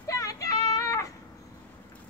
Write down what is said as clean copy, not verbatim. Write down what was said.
Tata!